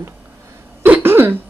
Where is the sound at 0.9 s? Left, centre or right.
Right.